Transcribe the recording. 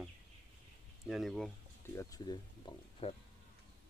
Ia nibo te·atchude bang·pet.